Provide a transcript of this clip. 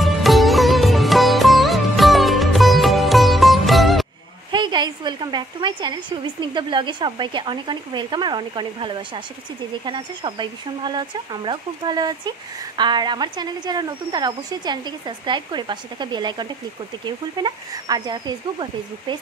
Hey guys, welcome back to my channel Surabhi Snigdha ব্লগে সবাইকে অনেক অনেক welcome আর অনেক অনেক ভালোবাসা। আশা করছি যে যেখানে আছো সবাই ভীষণ ভালো আছো, আমরাও খুব ভালো আছি। আর আমার চ্যানেলে যারা নতুন তারা অবশ্যই চ্যানেলটিকে সাবস্ক্রাইব করে পাশে থাকা বেল আইকনটা ক্লিক করতে কেউ ভুলবে না। আর যারা ফেসবুক বা ফেসবুক পেজ